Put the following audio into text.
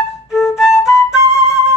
(no speech)